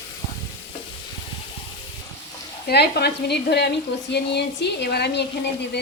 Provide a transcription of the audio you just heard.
প্রায় 5 মিনিট ধরে আমি কষিয়ে নিয়েছি। এবার আমি এখানে দেবে।